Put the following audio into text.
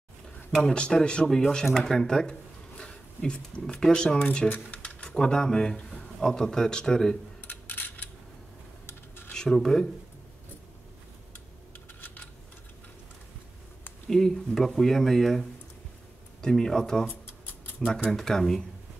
Mamy 4 śruby i 8 nakrętek. I w pierwszym momencie wkładamy oto te 4 śruby i blokujemy je tymi oto nakrętkami.